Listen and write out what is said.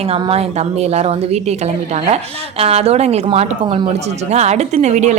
எங்கள் அம்மா, என் தம்பி எல்லாரும் வந்து வீட்டுக்கு கிளம்பிட்டாங்க. அதோட எங்களுக்கு மாட்டுப்பொங்கல் முடிச்சிச்சுங்க. அடுத்து இந்த வீடியோவில்.